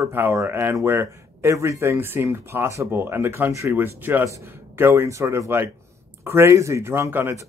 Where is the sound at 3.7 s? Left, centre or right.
Right.